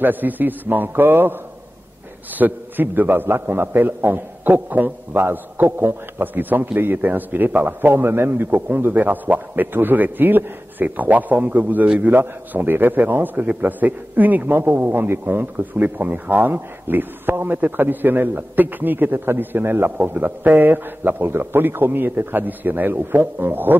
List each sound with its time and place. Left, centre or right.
0.0 s a man's voice: right
12.2 s a man's voice: right